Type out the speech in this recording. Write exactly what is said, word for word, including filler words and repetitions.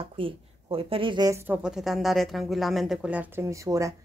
Qui. Poi per il resto potete andare tranquillamente con le altre misure.